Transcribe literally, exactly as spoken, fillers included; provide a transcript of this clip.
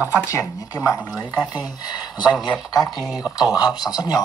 Phát triển những cái mạng lưới các cái doanh nghiệp, các cái tổ hợp sản xuất nhỏ.